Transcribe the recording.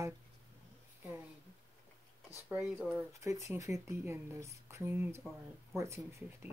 And the sprays are $15.50 and the creams are $14.50.